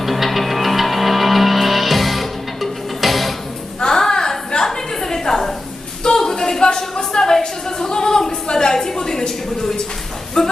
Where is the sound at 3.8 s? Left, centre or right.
Centre.